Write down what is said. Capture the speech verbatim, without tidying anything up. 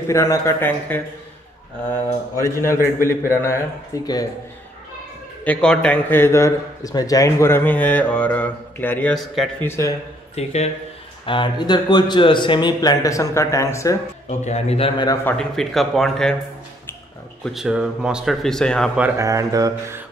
पिराना का टैंक है, original red बेली पिराना है, ठीक है। एक और टैंक है इधर, इसमें जाइंट गोरामी है और क्लैरियस कैटफिश है, ठीक है। एंड इधर कुछ सेमी प्लांटेशन का टैंक्स है, ओके। एंड इधर मेरा फोर्टीन फीट का पॉन्ड है, कुछ मॉन्स्टर फिश है यहाँ पर। एंड।